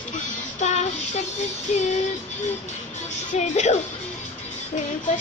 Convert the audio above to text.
Five, six, 2, 2, 2, Grandpa.